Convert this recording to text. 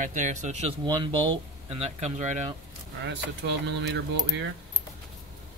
Right there, so it's just one bolt and that comes right out. Alright, so 12 millimeter bolt here.